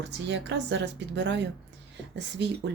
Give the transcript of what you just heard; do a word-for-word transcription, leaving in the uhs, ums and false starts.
Я якраз зараз підбираю свій.